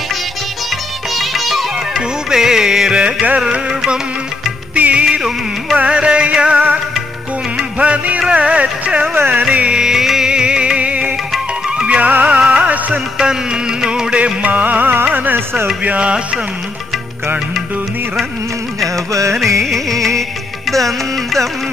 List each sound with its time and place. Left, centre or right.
1.1 s music: centre
7.8 s music: right
8.3 s a sound: right
9.3 s music: centre
12.4 s music: centre
12.6 s music of bollywood: right
13.2 s music: centre; by 15.7 s right
15.8 s music: right
19.6 s music: centre